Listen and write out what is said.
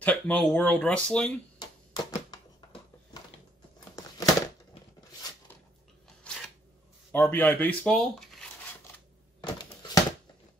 Tecmo World Wrestling. RBI Baseball.